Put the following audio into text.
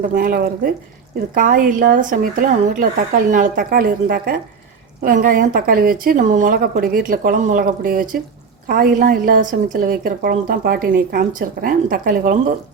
மேலே வருது. இது காய் இல்லாத சமயத்தில் நம்ம வீட்டில் தக்காளி 4 தக்காளி இருந்தாக்க வெங்காயம் தக்காளி வச்சு நம்ம மிளகா பொடி வீட்டில் குழம்பு மிளகா பொடி வச்சு காயெல்லாம் இல்லாத சமயத்தில் வைக்கிற குழம்பு தான் பாட்டி இன்னைக்கு காமிச்சிருக்கிறேன். தக்காளி குழம்பு.